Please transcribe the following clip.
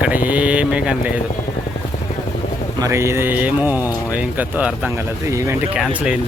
ఇక్కడ ఏమీ కానీ లేదు. మరి ఇది ఏమో ఏం కతో అర్థం కాలేదు. ఈవెంట్ క్యాన్సిల్ అయింది.